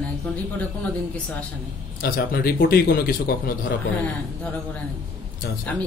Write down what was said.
নাই, কোন রিপোর্টে কোনোদিন কিছু আসে নাই। আচ্ছা, আপনার রিপোর্টেই কোনো কিছু কখনো ধরা পড়ে? হ্যাঁ, ধরা পড়ে নাই। আচ্ছা। আমি।